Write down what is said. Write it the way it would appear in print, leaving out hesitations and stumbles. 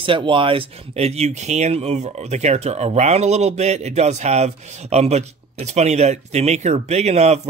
Wise, you can move the character around a little bit. It does have, but it's funny that they make her big enough.